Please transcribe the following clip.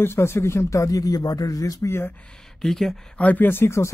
Specification बता दी है कि ये वाटर रेजिस्ट भी है, ठीक है। IPX6 और।